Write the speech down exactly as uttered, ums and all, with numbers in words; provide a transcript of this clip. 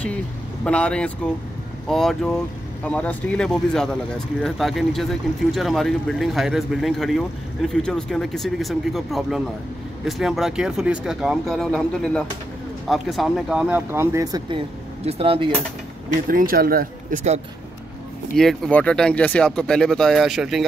बना रहे हैं इसको, और जो हमारा स्टील है वो भी ज़्यादा लगा है इसकी वजह से, ताकि नीचे से इन फ्यूचर हमारी जो building high rise building खड़ी हो, इन फ्यूचर उसके अंदर किसी भी किस्म की कोई प्रॉब्लम ना आए। इसलिए हम बड़ा केयरफुली इसका काम कर रहे हैं। अल्हम्दुलिल्लाह आपके सामने काम है, आप काम देख सकते हैं जिस तरह भी है, बेहतरीन चल रहा है। इसका ये वाटर टैंक जैसे आपको पहले बताया, शटरिंग।